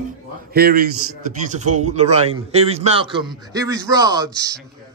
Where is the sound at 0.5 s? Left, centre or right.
Right.